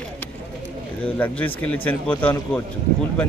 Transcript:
ఏదో లగ్జరీస్కి వెళ్ళి చనిపోతాం అనుకోవచ్చు, కూలి పని.